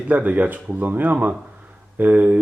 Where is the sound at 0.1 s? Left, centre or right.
Right.